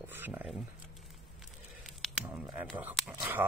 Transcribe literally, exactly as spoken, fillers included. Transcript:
Aufschneiden. Und einfach.